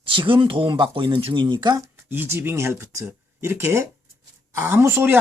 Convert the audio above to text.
지금 도움받고 있는 중이니까 is being helped. 이렇게 아무 소리.